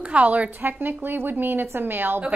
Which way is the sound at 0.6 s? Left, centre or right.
Right.